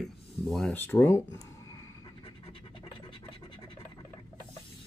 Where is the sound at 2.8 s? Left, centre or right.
Left.